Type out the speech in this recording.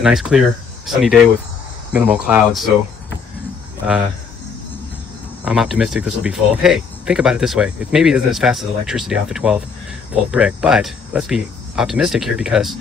A nice clear sunny day with minimal clouds, so I'm optimistic this will be full. Hey, think about it this way. It maybe isn't as fast as electricity off a 12-volt brick, but let's be optimistic here because